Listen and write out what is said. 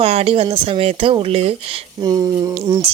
വാടി വന്ന സമയത്ത് ഉള്ളി, ഇഞ്ചി.